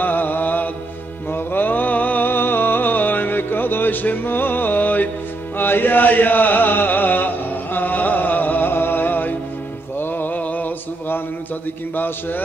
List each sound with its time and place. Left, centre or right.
0.0 s mantra: left
1.3 s a sound: left
5.6 s chant: left
9.9 s music: left
11.9 s a man's voice: left